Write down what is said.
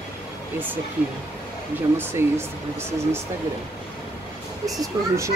Esse aqui, ó. Eu já mostrei isso pra vocês no Instagram. Esses conjuntinhos.